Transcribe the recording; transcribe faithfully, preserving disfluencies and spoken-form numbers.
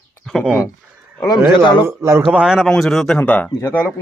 অঁ। অলপ মিঠাটো অলপ লাৰু খাব হায়ে নাপাওঁ কৈছো তাতে খান্তা। মিঠাটো অলপ।